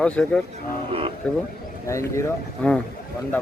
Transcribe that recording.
శేఖర్, చెప్పు. 90 1.